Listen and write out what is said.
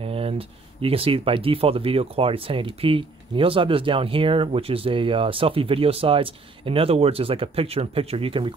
And you can see by default the video quality is 1080p. And you also have this down here, which is a selfie video size. In other words, it's like a picture-in-picture. You can